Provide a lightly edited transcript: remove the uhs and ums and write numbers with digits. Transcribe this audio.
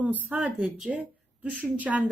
Sadece düşüncende.